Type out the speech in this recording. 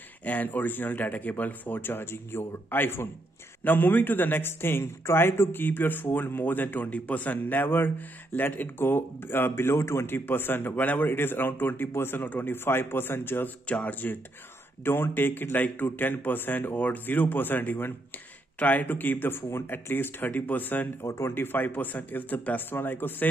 and original data cable for charging your iPhone. Now moving to the next thing, try to keep your phone more than 20%. Never let it go below 20%. Whenever it is around 20% or 25%, just charge it. Don't take it like to 10% or 0% even. Try to keep the phone at least 30% or 25% is the best one I could say.